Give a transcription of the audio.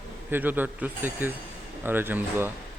Peugeot 408 aracımıza.